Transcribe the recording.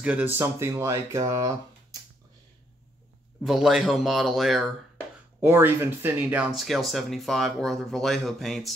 Good as something like Vallejo Model Air, or even thinning down Scale 75 or other Vallejo paints.